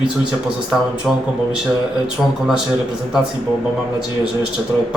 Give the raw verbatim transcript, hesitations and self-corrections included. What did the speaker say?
Kibicujcie pozostałym członkom, bo mi się, członkom naszej reprezentacji, bo, bo mam nadzieję, że jeszcze trochę.